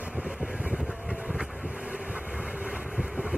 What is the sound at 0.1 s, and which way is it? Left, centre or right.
Vehicle, right.